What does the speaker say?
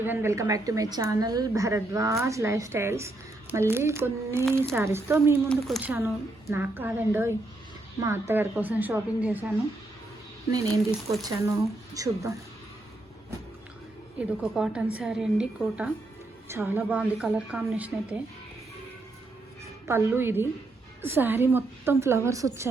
Welcome back to my channel Bharadwaj lifestyles. మళ్ళీ కొన్ని శారీస్తో మీ ముందుకు వచ్చాను. నాకు కాదండోయ్, మా అత్తగారి కోసం షాపింగ్ చేశాను. నేనేం తీసుకొచ్చానో చూద్దాం. ఇది ఒక కాటన్ శారీ అండి, కోట. చాలా బాగుంది కలర్ కాంబినేషన్ అయితే. పళ్ళు ఇది. శారీ మొత్తం ఫ్లవర్స్ వచ్చాయి.